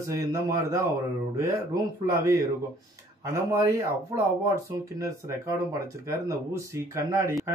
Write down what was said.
இந்த மாதிரி தான் அவருடைய ரூம் ஃபுல்லாகவே இருக்கும். அந்த மாதிரி அவ்வளோ அவார்ட்ஸும் கின்னஸ் ரெக்கார்டும் படைச்சிருக்காரு. இந்த ஊசி, கண்ணாடி.